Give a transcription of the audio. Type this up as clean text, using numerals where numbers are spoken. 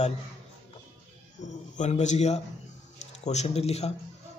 1 बच गया, क्वोशेंट लिखा।